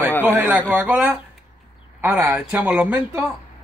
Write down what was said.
Coge la Coca-Cola. Ahora echamos los mentos.